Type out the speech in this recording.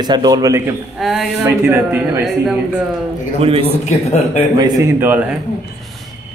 जैसा डॉल वाले के बैठी रहती है वैसी ही है, पूरी वैसी ही डॉल है।